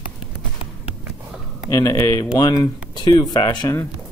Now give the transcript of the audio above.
in a 1-2 fashion.